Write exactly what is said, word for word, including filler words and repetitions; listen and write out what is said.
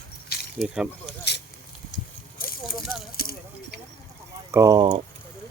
นี่ครับ ก็